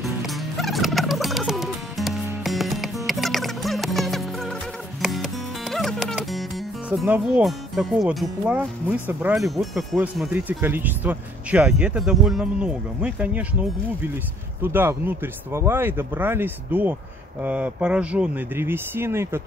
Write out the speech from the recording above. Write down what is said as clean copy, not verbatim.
С одного такого дупла мы собрали вот какое, смотрите, количество чаги. Это довольно много. Мы, конечно, углубились туда, внутрь ствола, и добрались до пораженной древесины.